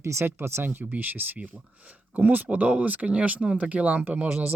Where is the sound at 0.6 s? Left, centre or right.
Right.